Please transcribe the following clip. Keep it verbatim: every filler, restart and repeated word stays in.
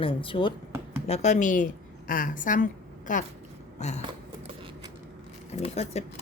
หนึ่งชุด แล้วก็มีอ่าซ้ำกัดอ่า อันนี้ก็จะ